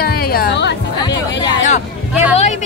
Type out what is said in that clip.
Ella. No, así está bien, ella. No, que voy.